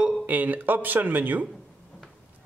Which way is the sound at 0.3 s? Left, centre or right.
Right.